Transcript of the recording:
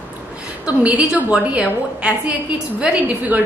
तो मेरी जो बॉडी है वो ऐसी है कि it's very difficult.